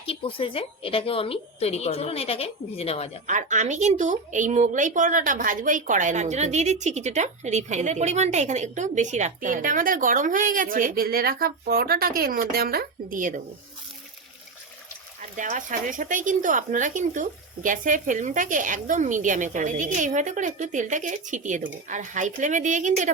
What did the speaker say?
একই প্রসেসে এটাকেও আমি তৈরি করে চলুন এটাকে ভেজে নেওয়া যাক। আর আমি কিন্তু এই মোগলাই পরোটাটা ভাজবো এই কড়াইয়ের মধ্যে। জন্য দিয়ে দিচ্ছি কিছুটা রিফাইন। তেলের পরিমাণটা এখানে একটু বেশি রাখতে হবে। তেলটা আমাদের গরম হয়ে গেছে, বেলে রাখা পরোটাটাকে এর মধ্যে আমরা দিয়ে দেবো। আর দেওয়ার সাথে সাথেই কিন্তু আপনারা কিন্তু গ্যাসের ফ্লেমটাকে একদম মিডিয়ামে করে দেবেন। এদিকে এইভাবে করে একটু তেলটাকে ছিটিয়ে দেবো। আর হাই ফ্লেমে দিয়ে কিন্তু এটা।